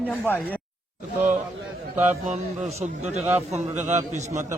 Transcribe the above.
তো প্রায় 15-14 টাকা, 15 টাকা পিস মাথা।